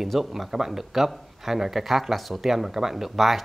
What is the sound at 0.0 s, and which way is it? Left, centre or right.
Speech, centre.